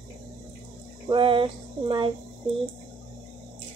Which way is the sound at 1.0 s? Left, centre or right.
Centre.